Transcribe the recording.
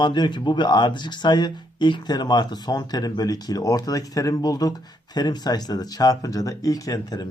Diyorum ki bu bir ardışık sayı. İlk terim artı son terim bölü 2 ile ortadaki terimi bulduk. Terim sayısıyla da çarpınca da ilk n terim.